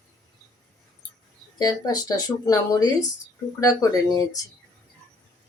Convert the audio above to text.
4-5টা শুকনা মরিচ টুকরা করে নিয়েছি।